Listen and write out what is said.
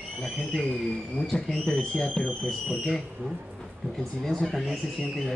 La gente, mucha gente decía, pero pues, ¿por qué? ¿No? Porque el silencio también se siente y